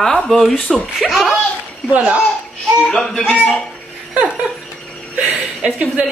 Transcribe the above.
Bon, il s'occupe, hein. Voilà. Je suis l'homme de maison. Est-ce que vous allez